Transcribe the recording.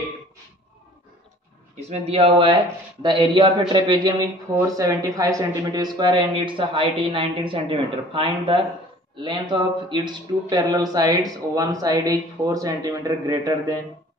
इसमें दिया हुआ है the area of a trapezium is 475 centimetre square and its height is 19 centimetre. Find the length of its two parallel sides, one side is 4 centimetre greater than।